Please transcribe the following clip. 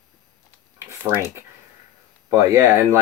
Frank. But yeah, and